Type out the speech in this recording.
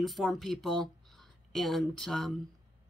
Inform people and